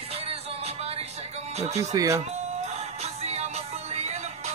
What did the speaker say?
But you see her.